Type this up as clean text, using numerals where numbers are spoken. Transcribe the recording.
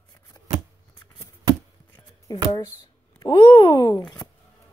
Reverse. Ooh!